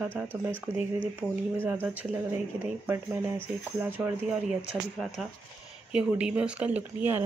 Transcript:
था तो मैं इसको देख रही थी पोनी में ज़्यादा अच्छा लग रहा है कि नहीं, बट मैंने ऐसे ही खुला छोड़ दिया और ये अच्छा दिख रहा था। ये हुडी में उसका लुक नहीं आ रहा।